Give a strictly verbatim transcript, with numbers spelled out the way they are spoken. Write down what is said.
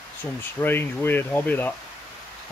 Some strange, weird hobby that.